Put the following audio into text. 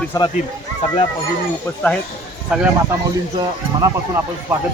परिसरातील सगळ्या भगिनी उपस्थित आहेत. सगळ्या माता माऊलींचं मनापासून आपण स्वागत.